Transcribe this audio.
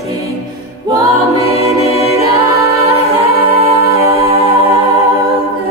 King. 1 minute I held.